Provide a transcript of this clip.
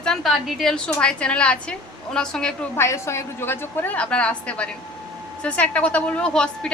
চান তার ডিটেলসও ভাইয়ের চ্যানেলে আছে, ওনার সঙ্গে একটু, ভাইয়ের সঙ্গে একটু যোগাযোগ করে আপনারা আসতে পারেন। শেষে একটা কথা বলবো, হসপিটাল।